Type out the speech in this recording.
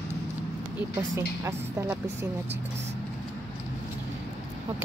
Y pues sí, así está la piscina, chicas. Ok.